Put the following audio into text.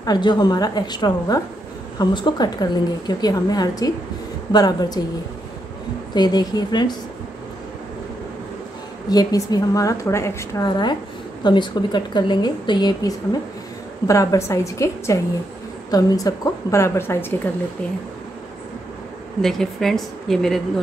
और जो हमारा एक्स्ट्रा होगा हम उसको कट कर लेंगे, क्योंकि हमें हर चीज़ बराबर चाहिए। तो ये देखिए फ्रेंड्स, ये पीस भी हमारा थोड़ा एक्स्ट्रा आ रहा है तो हम इसको भी कट कर लेंगे। तो ये पीस हमें बराबर साइज के चाहिए, तो हम इन सबको बराबर साइज के कर लेते हैं। देखिए फ्रेंड्स, ये मेरे